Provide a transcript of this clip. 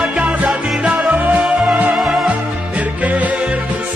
Casa ti darò, perché tu